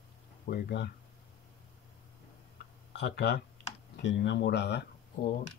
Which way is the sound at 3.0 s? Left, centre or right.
Left.